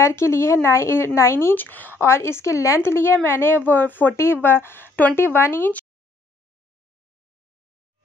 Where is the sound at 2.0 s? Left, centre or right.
Left.